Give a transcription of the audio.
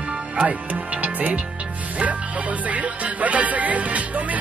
Ay, sí. Mira, lo conseguí, lo conseguí.